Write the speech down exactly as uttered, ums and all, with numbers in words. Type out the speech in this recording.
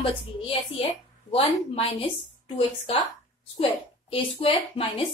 बच रही है, ये ऐसी है one minus two x का स्क्वायर, ए स्क्वायर माइनस।